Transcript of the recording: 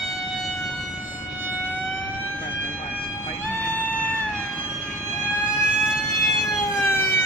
แบบใหม่ๆไปที่